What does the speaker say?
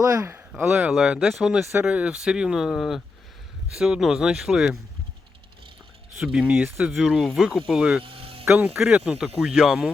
Але десь вони все рівно все одно знайшли собі місце, дзюру, викопали конкретну таку яму.